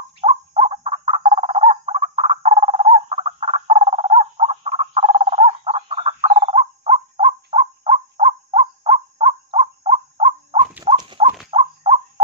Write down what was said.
(no speech)